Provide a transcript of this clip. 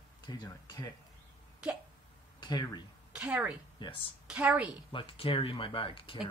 K じゃない、K。K。Carry. Carry. Yes. Carry. Like carry my bag. Carry.